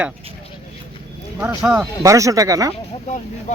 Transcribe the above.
1200 টাকা না?